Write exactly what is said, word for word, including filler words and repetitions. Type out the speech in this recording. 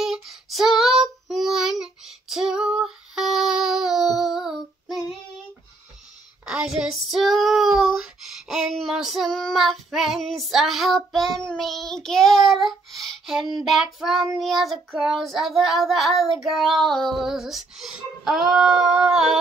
Someone to help me. I just do, and most of my friends are helping me get him back from the other girls, other, other, other girls. Oh.